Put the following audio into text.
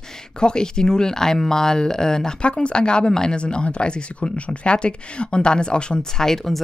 Koche ich die Nudeln einmal nach Packungsangabe. Meine sind auch in 30 Sekunden schon fertig. Und dann ist auch schon Zeit, unsere